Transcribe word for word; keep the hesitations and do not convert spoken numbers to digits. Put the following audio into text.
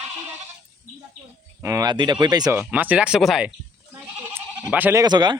ও, আর দুইটা কই পাইছো? মাছটি রাখছো কোথায়? বাসায় লিয়ে গেছো গা?